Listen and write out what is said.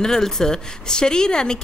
Minerals శరీరానికి.